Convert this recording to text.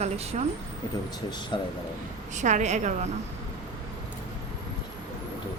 Collection. এটা হচ্ছে 11.5 আনা। 11.5 আনা। এটা।